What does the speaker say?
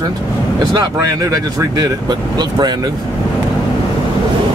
It's not brand new. They just redid it, but it looks brand new.